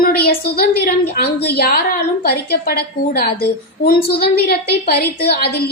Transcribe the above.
உன்னுடைய சுதந்திரம் அங்கு யாராலும் பறிக்கப்படக்கூடாது. உன் சுதந்திரத்தை பறித்து அதில்